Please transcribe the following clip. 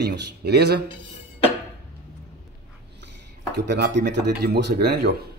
Beleza? Aqui eu pegar uma pimenta de moça grande, ó.